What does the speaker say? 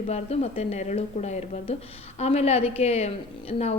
ಇರಬಾರ್ದು ಮತ್ತು ನೆರಳು ಕೂಡ ಇರಬಾರ್ದು. ಆಮೇಲೆ ಅದಕ್ಕೆ ನಾವು.